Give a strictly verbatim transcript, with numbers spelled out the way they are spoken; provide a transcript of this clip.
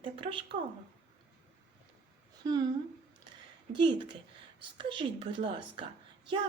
Про школу? Хм. Дітки, скажіть, будь ласка, як